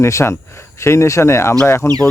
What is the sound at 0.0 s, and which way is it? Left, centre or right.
Speech, left.